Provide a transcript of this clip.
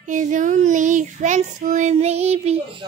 Is only friends for maybe.